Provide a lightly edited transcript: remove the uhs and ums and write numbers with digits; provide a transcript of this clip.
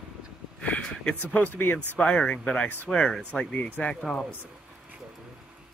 It's supposed to be inspiring, but I swear it's like the exact opposite.